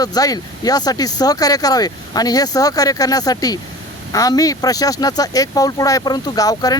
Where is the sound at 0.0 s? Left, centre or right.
Centre.